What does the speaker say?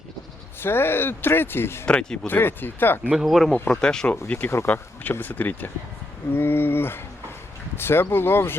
Це третій. Третій будинок. Третій, так. Ми говоримо про те, що в яких роках, хоча б десятиліття. Це було вже.